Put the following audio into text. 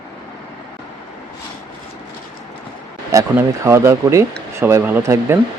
এখন আমি খাওয়া দাওয়া করি। সবাই ভালো থাকবেন।